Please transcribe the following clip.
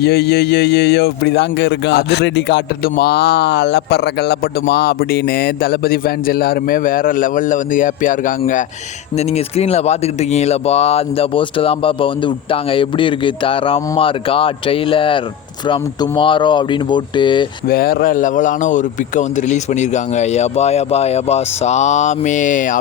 ஐயோ, இப்படி தாங்க இருக்கும். அதிரடி காட்டட்டுமா, அல்லப்படுற கள்ளப்பட்டுமா அப்படின்னு தளபதி ஃபேன்ஸ் எல்லாருமே வேறு லெவலில் வந்து ஹாப்பியாக இருக்காங்க. இந்த நீங்கள் ஸ்க்ரீனில் பார்த்துக்கிட்டு இருக்கீங்களப்பா, இந்த போஸ்ட்டை தான்ப்பா இப்போ வந்து விட்டாங்க. எப்படி இருக்குது? தரமாக இருக்கா? Trailer from tomorrow அப்படின்னு போட்டு வேறு லெவலான ஒரு பிக்கை வந்து ரிலீஸ் பண்ணியிருக்காங்க. எபா எபா எபா சாமி.